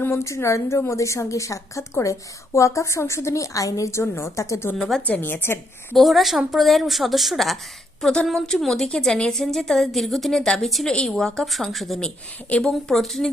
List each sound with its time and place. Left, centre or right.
0.0 s a woman's voice: left
4.8 s a woman's voice: centre
5.2 s a woman's voice: left
5.9 s a woman's voice: centre
8.0 s a woman's voice: centre
12.5 s a woman's voice: centre
13.0 s a woman's voice: centre